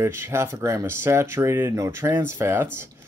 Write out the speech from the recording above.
Which half a gram is saturated, no trans fats.